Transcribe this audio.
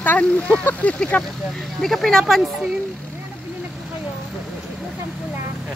Tan mo. Hindi ka pinapansin. Ano, bili na po kayo? Buksan ko lang.